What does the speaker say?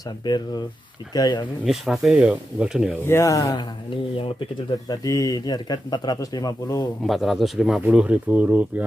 Hampir 3 ya. Ini seratnya ya golden ya. Ya, ini yang lebih kecil dari tadi. Ini harga 450. Rp450.000.